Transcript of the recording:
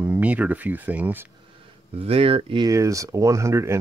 Metered a few things. There is 100.